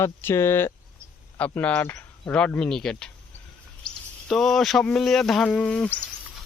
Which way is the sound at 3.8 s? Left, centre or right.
Centre.